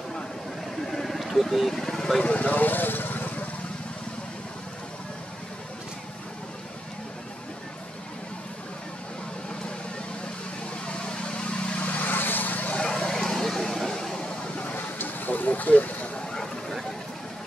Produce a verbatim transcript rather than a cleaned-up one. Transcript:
ជួយទីបីដង មកទៀត។